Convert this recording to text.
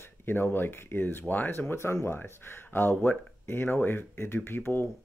you know, like is wise and what's unwise. What, you know, if do people